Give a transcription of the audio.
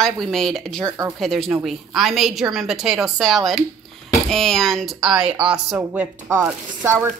We made, okay, there's no we. I made German potato salad, and I also whipped up sour